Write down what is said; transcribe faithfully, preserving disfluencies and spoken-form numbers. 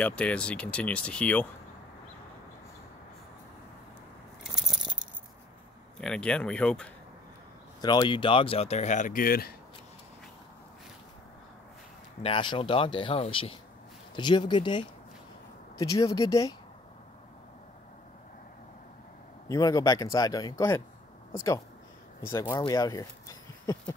Update as he continues to heal. And again, we hope that all you dogs out there had a good National Dog Day, huh, Oshi? Did you have a good day? Did you have a good day? You wanna go back inside, don't you? Go ahead. Let's go. He's like, why are we out here?